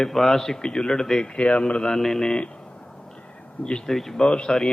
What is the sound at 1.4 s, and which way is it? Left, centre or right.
Speech, left.